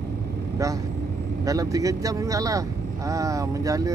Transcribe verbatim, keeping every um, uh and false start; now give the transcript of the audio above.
Dah dalam tiga jam jugalah. Ha, menjala.